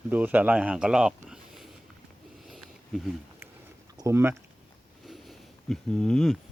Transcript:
ดูสาหร่ายหางกระรอก คุ้มไหม